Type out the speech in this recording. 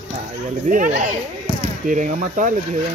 Ah, ya les dije, ya. Tiren a matar, les dije.